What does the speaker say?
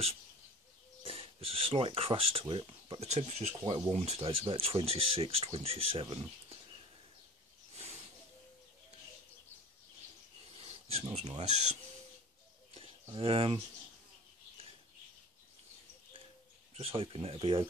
There's a slight crust to it, but the temperature's quite warm today. It's about 26, 27. It smells nice. Just hoping that'll be